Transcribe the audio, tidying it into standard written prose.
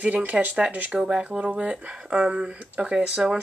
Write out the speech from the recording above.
If you didn't catch that, just go back a little bit. Okay, so once